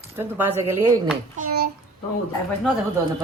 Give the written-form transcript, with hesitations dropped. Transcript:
તો તું 5 વાગે લઈ આવી કે નહીં? તો હું પછી નહોતો હું તો.